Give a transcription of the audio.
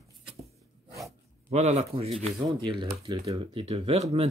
Voilà la conjugaison ديال les deux verbes.